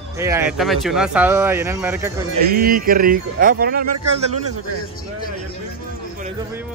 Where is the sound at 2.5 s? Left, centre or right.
Right.